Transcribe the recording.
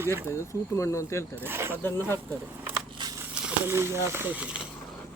ಇರ್ತದೆ, ಸೂಟು ಮಣ್ಣು ಅಂತ ಹೇಳ್ತಾರೆ, ಅದನ್ನು ಹಾಕ್ತಾರೆ. ಅದನ್ನು ಹೀಗೆ ಹಾಕ್ತಾ ಇರ್ತದೆ.